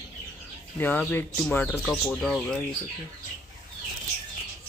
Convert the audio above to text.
यहाँ पे एक टमाटर का पौधा होगा, ये देखें।